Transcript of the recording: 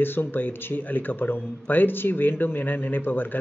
பேசும் பயிற்சி அளிக்கப்படும். பயிற்சி வேண்டும் என நினைப்பவர்கள்.